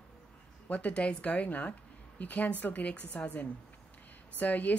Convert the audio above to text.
what the day's going like, you can still get exercise in. So yes,